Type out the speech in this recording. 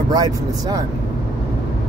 Bride for the Sun.